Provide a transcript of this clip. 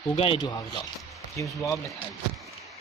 وكاع يجو هكذا، يجي مصبوغه بالكحل.